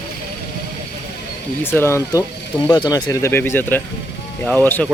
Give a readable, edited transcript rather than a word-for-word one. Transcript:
ಈ ಸಲ ಅಂತೂ ತುಂಬ ಚೆನ್ನಾಗಿ ಸೇರಿದೆ ಬೇಬಿ ಜಾತ್ರೆ. ಯಾವ ವರ್ಷ ಕೂಡ.